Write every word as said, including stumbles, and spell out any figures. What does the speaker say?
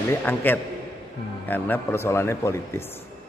Ini angket hmm. karena persoalannya politis.